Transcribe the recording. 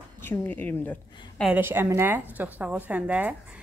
2024. Əyləş Əminə, çox sağ ol sən də.